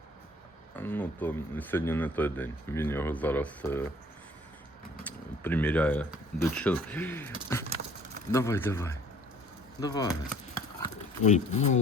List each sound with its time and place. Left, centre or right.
0.8 s speech: centre
5.0 s speech: centre; by 11.8 s left